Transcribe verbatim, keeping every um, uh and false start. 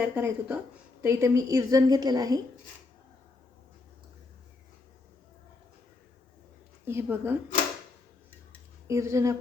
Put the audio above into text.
तयार करायचं होतं. तर इथे मी इर्जन घेतलेलं आहे. हे बघा, इर्जन.